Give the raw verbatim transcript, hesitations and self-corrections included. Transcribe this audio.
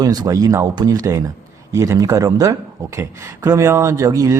인수가 이나 오뿐일 때에는. 이해됩니까, 여러분들? 오케이. 그러면 여기 일.